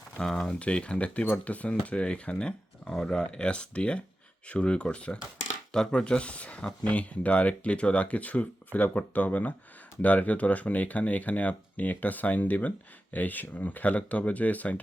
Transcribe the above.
যে এখানে দেখতেই পারতেছেন যে এখানে ওরা এস দিয়ে শুরুই করছে। তারপর জাস্ট আপনি ডাইরেক্টলি চলে, আর কিছু ফিল আপ করতে হবে না, ডাইরেক্টলি চলে আসবেন এখানে। এখানে আপনি একটা সাইন দিবেন। এই খেয়াল রাখতে হবে যে এই সাইনটা।